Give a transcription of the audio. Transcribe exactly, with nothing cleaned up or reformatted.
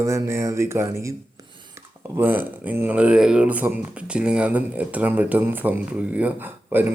തന്നെ അത് കാണിക്കും. അപ്പോൾ നിങ്ങൾ രേഖകൾ സമർപ്പിച്ചില്ലെങ്കിൽ അതും എത്രയും പെട്ടെന്ന് സമർപ്പിക്കുക. വരും.